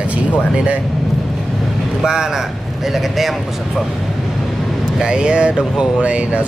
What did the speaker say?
Trí của bạn lên đây. Thứ ba là đây là cái tem của sản phẩm. Cái đồng hồ này là.